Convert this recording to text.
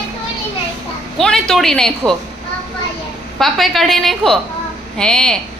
કોણે તોડી નાખ્યો? પાપાએ કાઢી નાખ્યો? હે.